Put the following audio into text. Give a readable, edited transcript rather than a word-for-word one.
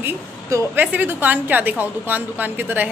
तो वैसे भी दुकान क्या दिखाऊं, दुकान दुकान की तरह है।